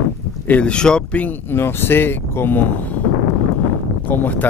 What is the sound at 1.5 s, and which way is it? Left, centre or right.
Speech, left.